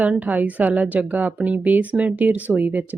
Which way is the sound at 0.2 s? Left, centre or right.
Right.